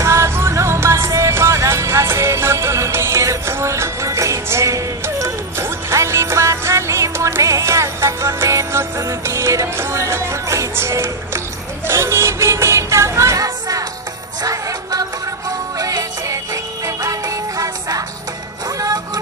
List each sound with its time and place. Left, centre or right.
0.0 s music: right